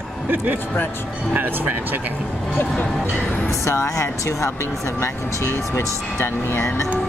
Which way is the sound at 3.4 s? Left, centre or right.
Left.